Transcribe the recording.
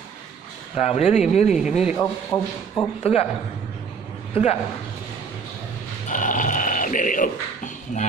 Nah, berdiri, berdiri, berdiri. Op, op, op, tegak. Tegak. Ah, berdiri, op. Nah.